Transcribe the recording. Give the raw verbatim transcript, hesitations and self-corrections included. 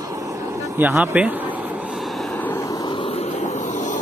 यहाँ पे।